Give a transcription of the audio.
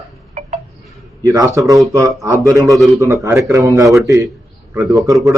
ఈ రాష్ట్ర ప్రభుత్వ ఆధ్వర్యంలో జరుగుతున్న కార్యక్రమం కాబట్టి ప్రతి ఒక్కరు కూడా.